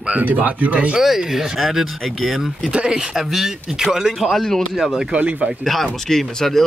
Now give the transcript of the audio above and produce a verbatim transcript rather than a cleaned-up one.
Men det var i dag. Hey. At it again. I dag er vi i Kolding. Jeg tror aldrig nogensinde, jeg har været i Kolding, faktisk. Det har jeg måske, men så er det.